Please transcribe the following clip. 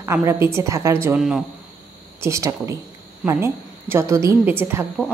আমরা বেঁচে থাকার জন্য চেষ্টা করি, মানে যতদিন বেঁচে থাকবো।